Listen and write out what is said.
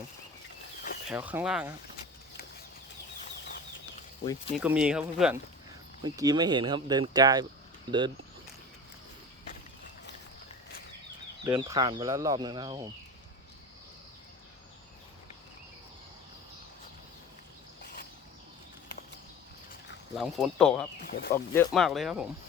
แถวข้างล่างครับ อุ้ยนี่ก็มีครับเพื่อนๆ เมื่อกี้ไม่เห็นครับ เดินกายเดินผ่านไปแล้วรอบหนึ่งนะครับผม หลังฝนตกครับ เห็ดออกเยอะมากเลยครับผม